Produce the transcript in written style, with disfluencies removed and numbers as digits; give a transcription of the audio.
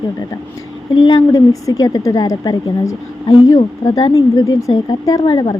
ഉണ്ട് കേട്ടോ. എല്ലാം കൂടി മിക്സിക്കകത്തിട്ടൊരു അരപ്പരയ്ക്കാന്ന് വെച്ചു. അയ്യോ, പ്രധാന ഇൻഗ്രീഡിയൻസ് ആയ കറ്റാർവാഴ പറഞ്ഞു.